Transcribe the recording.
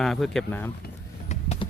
มาเพื่อเก็บน้ำ